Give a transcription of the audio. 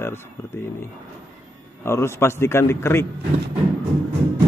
Seperti ini. Harus pastikan dikerik.